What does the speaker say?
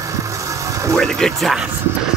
Where the good times.